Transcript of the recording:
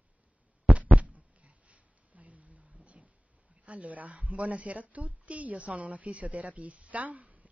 Allora, buonasera a tutti, io sono una fisioterapista.